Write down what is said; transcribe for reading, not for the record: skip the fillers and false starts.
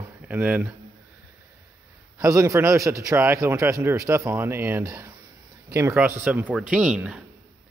And then I was looking for another set to try because I want to try some different stuff on, and came across the 714.